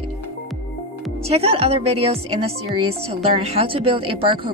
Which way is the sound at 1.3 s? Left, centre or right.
Centre.